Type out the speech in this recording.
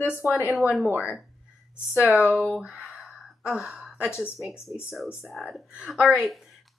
This one and one more. So, that just makes me so sad. All right.